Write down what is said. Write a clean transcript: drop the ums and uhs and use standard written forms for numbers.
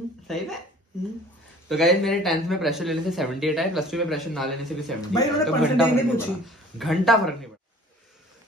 सही में। तो गाइस मेरे 10th में प्रेशर लेने से 78 आए, +2 में प्रेशर ना लेने से भी 78 आए। तो घंटा फर्क नहीं पड़ा, घंटा फर्क नहीं पड़ा।